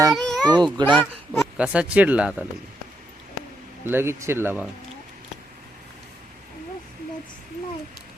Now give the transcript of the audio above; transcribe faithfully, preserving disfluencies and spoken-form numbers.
उघडा. कसा चिडला आता लगेच लगेच चिडला बघा. बसलंच नाही.